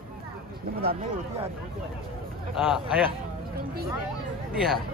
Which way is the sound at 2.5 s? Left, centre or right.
Centre.